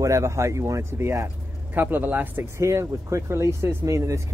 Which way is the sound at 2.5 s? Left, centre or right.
Right.